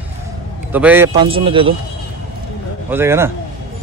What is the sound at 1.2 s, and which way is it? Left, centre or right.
Speech, centre.